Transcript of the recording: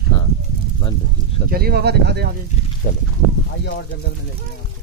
हाँ, बंद है। चलिए बाबा दिखा दें आगे। चलो आइए और जंगल में ले चलें आपको।